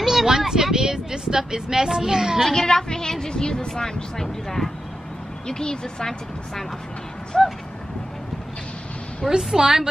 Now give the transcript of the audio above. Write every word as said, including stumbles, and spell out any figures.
One tip is this stuff is messy. To get it off your hands, just use the slime. Just like do that. You can use the slime to get the slime off your hands. We're slime.